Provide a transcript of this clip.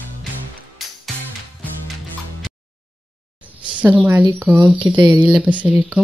السلام عليكم، كي دايرين؟ لاباس عليكم؟